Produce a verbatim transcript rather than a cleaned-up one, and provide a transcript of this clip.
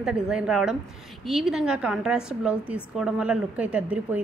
Design రావడం, ఈ విధంగా కాంట్రాస్ట్ బ్లౌజ్ తీసుకోవడం వల్ల లుక్ అయితే అదిరిపోయింది.